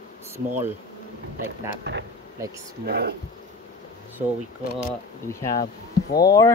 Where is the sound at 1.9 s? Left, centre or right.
Right.